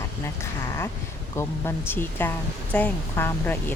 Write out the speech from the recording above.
ทนะคะ กรมบัญชีกลางแจ้งความละเอียด